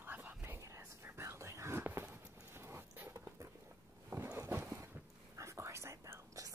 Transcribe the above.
I love how big it is for building, huh? Of course I built just